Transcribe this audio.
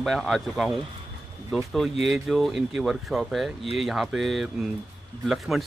मैं आ चुका हूँ दोस्तों। ये जो इनकी वर्कशॉप है ये यहाँ पे लक्ष्मण।